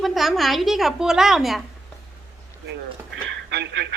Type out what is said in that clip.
เพิ่นถามหาอยู่ดีค่ะ ปู่ลาวเนี่ย เออ อัน